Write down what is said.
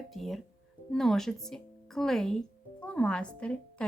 Папір, ножиці, клей, фломастери та